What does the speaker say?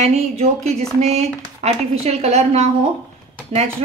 यानी जो कि जिसमें आर्टिफिशियल कलर ना हो, नेचुरल।